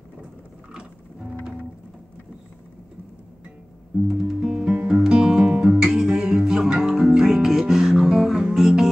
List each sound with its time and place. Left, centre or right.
0.7 s music: centre
4.1 s music: centre